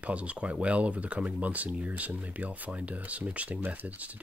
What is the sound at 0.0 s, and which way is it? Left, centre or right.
Speech, right.